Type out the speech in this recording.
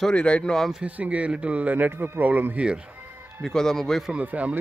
Sorry, right now I'm facing a little network problem here because I'm away from the family.